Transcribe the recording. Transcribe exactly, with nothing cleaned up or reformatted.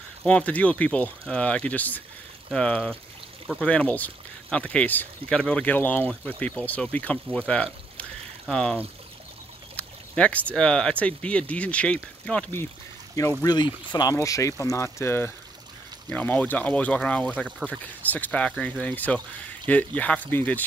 I won't have to deal with people. Uh, I could just uh, work with animals. Not the case. You gotta be able to get along with, with people, so be comfortable with that. Um, next, uh, I'd say be a decent shape. You don't have to be, you know, really phenomenal shape. I'm not, uh, you know, I'm always, I'm always walking around with like a perfect six pack or anything. So you, you have to be in good